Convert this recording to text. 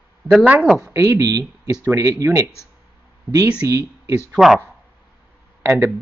The length of AD is 28 units, DC is 12, and the